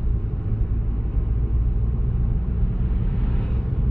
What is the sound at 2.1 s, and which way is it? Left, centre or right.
Vehicle, left.